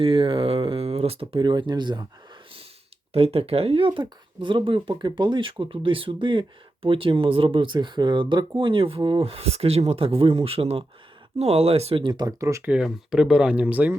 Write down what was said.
Розтопирювати нельзя. Та й таке. І я так зробив поки поличку туди-сюди, потім зробив цих драконів, скажімо так, вимушено. Ну, але сьогодні так, трошки прибиранням.